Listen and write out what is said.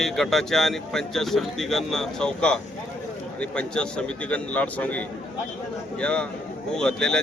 गटाच्या आणि पंचायत समितीगण चौका आणि पंचायत समितीगण लाडसावंगी या होऊ घातलेल्या.